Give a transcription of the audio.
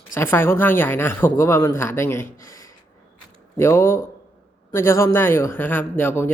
สายไฟค่อนข้างใหญ่นะ ผมก็ว่ามันขาดได้ไง เดี๋ยว น่าจะซ่อมได้อยู่นะครับ เดี๋ยวผมจะ